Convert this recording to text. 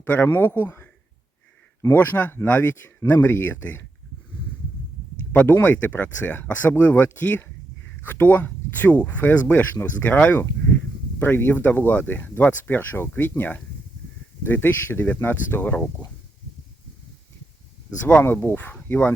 Перемогу можна навіть не мріяти. Подумайте про це, особливо ті, хто цю ФСБшну зграю привів до влади 21 квітня 2019 року. З вами був Іван.